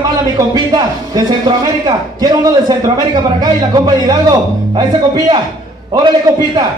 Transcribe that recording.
Mala mi compita de Centroamérica. Quiero uno de Centroamérica para acá y la compa de Hidalgo. A esa compilla. Órale, compita.